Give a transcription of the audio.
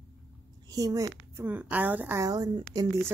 He went from aisle to aisle, and these